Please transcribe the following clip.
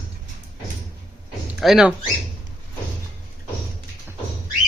এই নাও।